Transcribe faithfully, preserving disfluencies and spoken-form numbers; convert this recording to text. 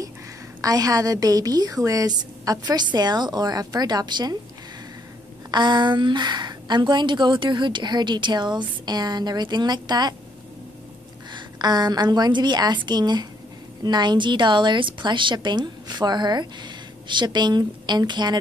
I have a baby who is up for sale or up for adoption. Um, I'm going to go through her, her details and everything like that. Um, I'm going to be asking ninety dollars plus shipping for her. Shipping in Canada.